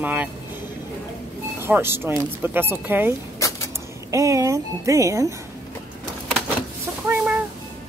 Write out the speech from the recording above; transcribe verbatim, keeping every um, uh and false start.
My heartstrings, but that's okay. And then some creamer.